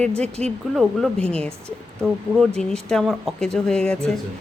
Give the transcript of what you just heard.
যে ক্লিপগুলো ওগুলো ভেঙে এসছে, তো পুরো জিনিসটা আমার অকেজো হয়ে গেছে।